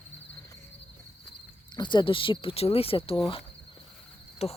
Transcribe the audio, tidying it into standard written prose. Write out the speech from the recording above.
Оце дощі почалися, то.